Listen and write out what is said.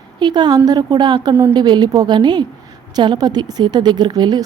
ఇక అందరూ కూడా అక్కడి నుండి వెళ్ళిపోగానే చలపతి సీత దగ్గరికి వెళ్ళి,